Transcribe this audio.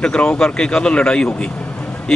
ٹکراؤ کر کے کل لڑائی ہو گئی۔